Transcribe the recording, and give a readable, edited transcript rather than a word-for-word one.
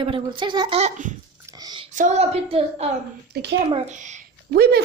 So I picked the camera. We've been.